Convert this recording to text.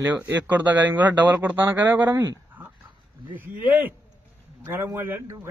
ले एक कुर्ता करेंगे, डबल कुर्ता ना करे गरमी। हाँ, देखिए गरम वाला।